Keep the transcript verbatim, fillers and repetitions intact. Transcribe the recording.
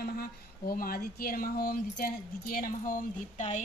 నమః. ఓం ఆదిత్యే నమః. ఓం ద్వితీయ ద్వితీయ నమః. ఓం దీప్తాయ.